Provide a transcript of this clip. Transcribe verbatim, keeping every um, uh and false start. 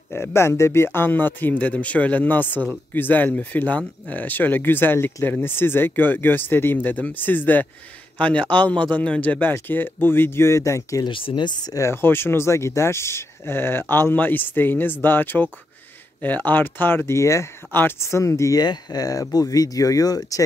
Ben de bir anlatayım dedim. Şöyle nasıl, güzel mi filan. Şöyle güzelliklerini size gö- göstereyim dedim. Siz de hani almadan önce belki bu videoya denk gelirsiniz. E, hoşunuza gider. E, alma isteğiniz daha çok e, artar diye, artsın diye e, bu videoyu çektim.